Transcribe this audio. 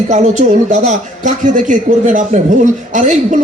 কালো চুল, দাদা কাকে দেখে করবেন আপনি ভুল? আর এই ভুল।